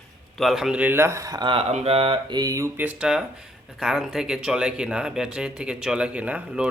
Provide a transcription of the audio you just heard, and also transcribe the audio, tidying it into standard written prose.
তো আলহামদুলিল্লাহ, আমরা এই ইউপিএসটা কারেন্ট থেকে চলে কিনা, ব্যাটারি থেকে চলে কিনা, লোড।